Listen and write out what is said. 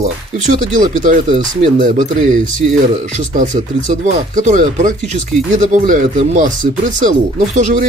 И все это дело питает сменная батарея CR1632, которая практически не добавляет массы прицелу, но в то же время